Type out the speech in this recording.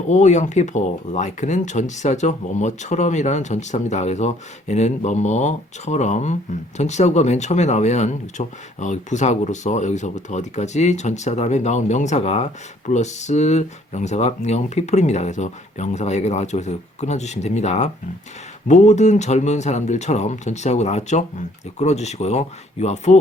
All young people, like는 전치사죠. 뭐뭐처럼이라는 전치사입니다. 그래서 얘는 뭐뭐처럼 전치사구가 맨 처음에 나오면, 그렇죠? 부사구로서 여기서부터 어디까지 전치사 다음에 나온 명사가 플러스 명사가 young people입니다. 그래서 명사가 여기 나왔죠. 그래서 끊어주시면 됩니다. 모든 젊은 사람들처럼 전치사구 나왔죠? 끊어주시고요. You are full.